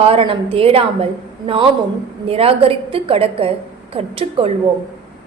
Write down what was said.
காரணம் தேடாமல் நாமும் நிராகரித்துக் கடக்க கற்றுக் கொள்வோம்.